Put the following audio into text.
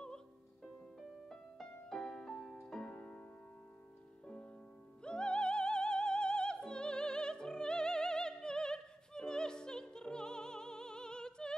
Böse Tränen flössen traten.